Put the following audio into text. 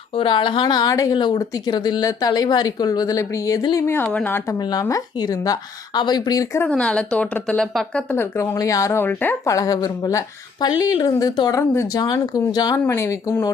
ஒரு அழகான ஆடைகளை உடுத்திக்கிறது இல்லை, தலைவாரி கொள்வதில்லை, இப்படி எதுலேயுமே அவள் நாட்டம் இல்லாமல் இருந்தா. அவள் இப்படி இருக்கிறதுனால தோற்றத்தில் பக்கத்தில் இருக்கிறவங்களும் யாரும் அவள்கிட்ட பழக விரும்பலை. பள்ளியிலிருந்து தொடர்ந்து ஜானுக்கும் ஜான் மனைவிக்கும்.